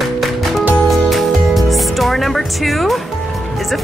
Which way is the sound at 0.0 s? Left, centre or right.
Centre.